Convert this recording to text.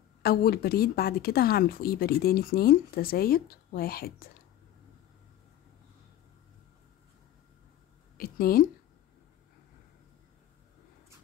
أول بريد بعد كده هعمل فوقيه بريدين 2 تزايد، 1 2.